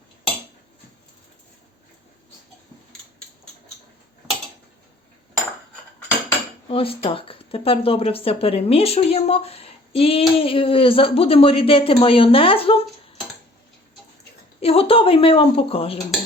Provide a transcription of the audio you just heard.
Ось так. Тепер добре все перемішуємо і будемо рідити майонезом. І готовий ми вам покажемо.